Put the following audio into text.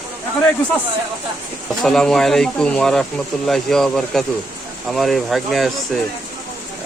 আসসালামু আলাইকুম ওয়া রাহমাতুল্লাহি ওয়া বারাকাতু। আমার এই ভাগ্নে আসছে।